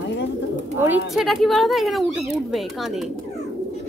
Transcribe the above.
ওর ইচ্ছেটা কি বলতো, এখানে উঠবে কাঁধে।